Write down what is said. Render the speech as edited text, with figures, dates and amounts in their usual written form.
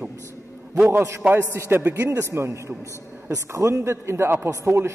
Woraus speist sich der Beginn des Mönchtums? Es gründet in der apostolischen